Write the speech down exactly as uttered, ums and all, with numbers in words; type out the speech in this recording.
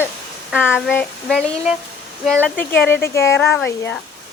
ആ, വെളിയിൽ വെള്ളത്തിൽ കയറിയിട്ട് കയറാൻ വയ്യ.